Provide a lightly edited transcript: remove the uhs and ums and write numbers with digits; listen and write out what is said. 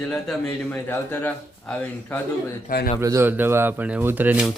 હતા મેલડીમાં આવતા રહ્યા, આવીને ખાધું, પછી ખાઈને આપણે જો દવા આપણને ઉતરે ને એવું.